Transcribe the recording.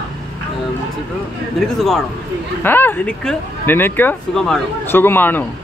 നിനക്ക് സുഖമാണോ? നിനക്ക്? നിനക്ക് സുഖമാണോ? സുഖമാണോ?